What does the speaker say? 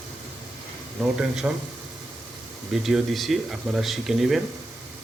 No tension, video দিছি, আপনারা শিখে নেবেন।